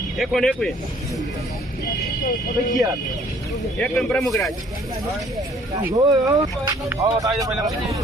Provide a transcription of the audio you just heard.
121, 11, એકદમ પ્રમુખ રાજ.